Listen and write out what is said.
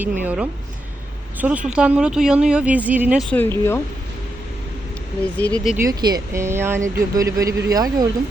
Bilmiyorum. Sonra Sultan Murat uyanıyor, vezirine söylüyor. Veziri de diyor ki yani diyor böyle böyle bir rüya gördüm.